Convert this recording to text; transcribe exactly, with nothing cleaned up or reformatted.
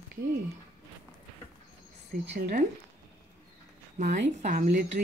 Okay. See children, my family tree.